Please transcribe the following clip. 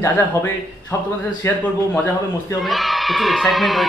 যা যা হবে সব তোমাদের সাথে শেয়ার করবো, মজা হবে, মস্তি হবে, প্রচুর এক্সাইটমেন্ট।